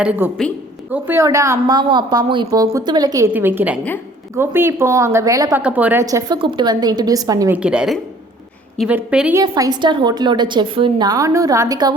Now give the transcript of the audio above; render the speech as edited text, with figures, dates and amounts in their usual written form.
கோபி. கோபியோட அம்மாவும் அப்பாவும் இப்போ குத்து விளக்கு ஏற்றி வைக்கிறாங்க. கோபி இப்போ அங்கே வேலை பார்க்க போகிற செஃப்பை கூப்பிட்டு வந்து இன்ட்ரடியூஸ் பண்ணி வைக்கிறாரு. இவர் பெரிய 5 ஸ்டார் ஹோட்டலோட செஃப்பு. நானும் ராதிகாவும்.